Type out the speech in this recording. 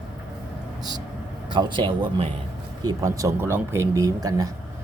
เขาแซวว่าแหมพี่พรสงก็ร้องเพลงดีเหมือนกันนะ